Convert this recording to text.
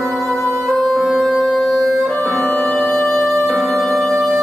(no speech)